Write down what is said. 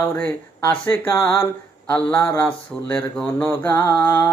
রে আশেকান, আল্লাহ রাসূলের গুণগান।